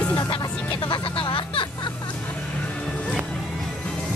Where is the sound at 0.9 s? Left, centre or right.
Left.